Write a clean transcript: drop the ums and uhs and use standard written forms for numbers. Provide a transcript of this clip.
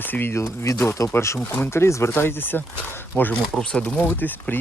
Відео та в першому коментарі. Звертайтеся, можемо про все домовитись.